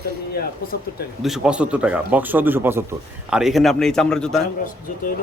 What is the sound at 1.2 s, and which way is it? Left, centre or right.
A man's voice, centre.